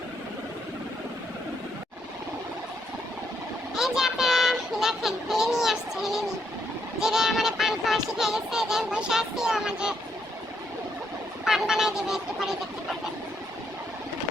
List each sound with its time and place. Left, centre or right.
3.8 s child singing: centre
11.4 s speech: centre